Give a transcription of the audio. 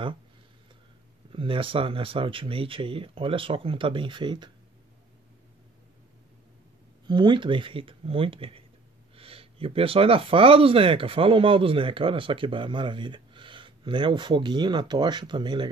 Nessa Ultimate aí. Olha só como tá bem feito. Muito bem feito, muito bem feito. E o pessoal ainda fala dos NECA, falam mal dos NECA. Olha só que maravilha. Né? O foguinho na tocha também legal.